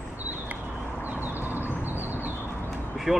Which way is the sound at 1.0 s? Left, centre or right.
Right.